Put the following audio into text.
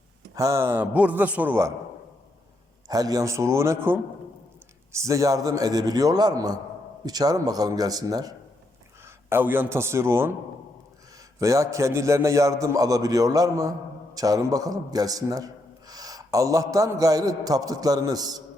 Ha, burada da soru var. Hel yansurunekum? Size yardım edebiliyorlar mı? Bir çağırın bakalım gelsinler. Ev yantasirun? Veya kendilerine yardım alabiliyorlar mı? Çağırın bakalım gelsinler. Allah'tan gayrı taptıklarınız.